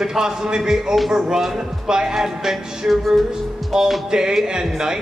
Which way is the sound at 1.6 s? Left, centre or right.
Centre.